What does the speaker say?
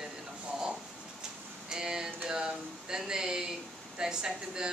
In the fall. And then they dissected them.